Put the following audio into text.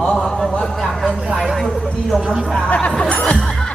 อ๋อบอกว่าอยากเป็นสายหยุดที่ลงน้ำชา